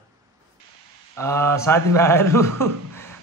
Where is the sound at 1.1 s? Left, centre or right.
Centre.